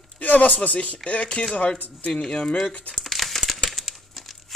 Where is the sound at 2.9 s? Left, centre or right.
Centre.